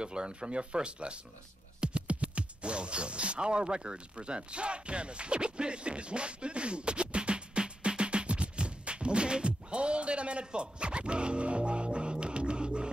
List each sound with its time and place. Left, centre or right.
0.0 s speech: right
1.8 s music: right
2.2 s zipper: right